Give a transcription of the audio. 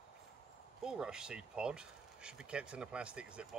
Bulrush seed pod should be kept in a plastic Ziploc